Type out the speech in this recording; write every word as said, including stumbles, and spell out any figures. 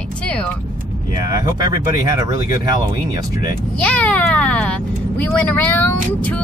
Too. Yeah, I hope everybody had a really good Halloween yesterday. Yeah! We went around to